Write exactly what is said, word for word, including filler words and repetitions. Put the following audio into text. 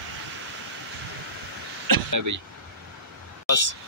भाई बस।